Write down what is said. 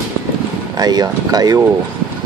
Aí, ó, caiu.